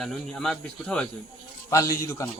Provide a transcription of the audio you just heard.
জানো নি, আমার বিস্কুট খাওয়াইছইন। পার্লেজি দোকান।